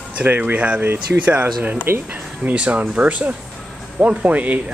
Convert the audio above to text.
Today we have a 2008 Nissan Versa 1.8